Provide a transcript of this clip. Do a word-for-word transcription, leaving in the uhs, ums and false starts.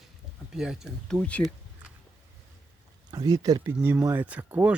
Опять он тучі. Вітер піднімається кожен.